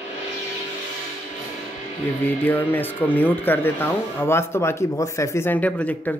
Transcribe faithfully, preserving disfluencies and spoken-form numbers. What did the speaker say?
ये वीडियो में इसको म्यूट कर देता हूँ। आवाज़ तो बाकी बहुत सफिशेंट है प्रोजेक्टर।